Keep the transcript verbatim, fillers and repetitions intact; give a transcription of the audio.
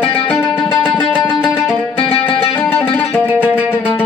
(no speech)